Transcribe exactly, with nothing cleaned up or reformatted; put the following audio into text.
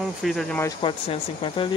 Um freezer de mais de quatrocentos e cinquenta litros.